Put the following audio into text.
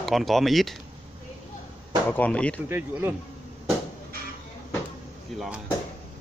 Con có mà ít. Có con mà ít. Từ trên giữa luôn.